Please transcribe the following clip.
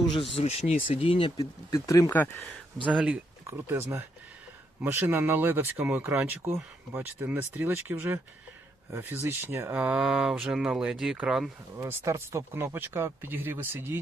Дуже зручні сидіння, підтримка взагалі крутезна. Машина на ледовському екранчику. Бачите, не стрілочки вже фізичні, а вже на леді екран. Старт-стоп кнопочка, підігріви сидінь.